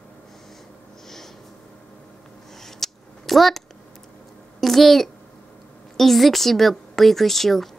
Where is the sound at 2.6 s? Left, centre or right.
Centre.